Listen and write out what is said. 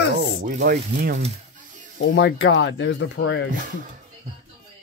Oh, we like him. Oh my god, there's the Perea again.